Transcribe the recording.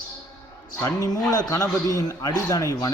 Kannimoola கணபதியின் அடிதனை.